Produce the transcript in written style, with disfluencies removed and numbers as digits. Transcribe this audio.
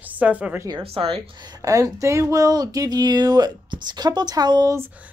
Stuff over here, sorry. And they will give you a couple towels.